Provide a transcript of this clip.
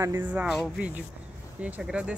Finalizar o vídeo. Gente, agradecer.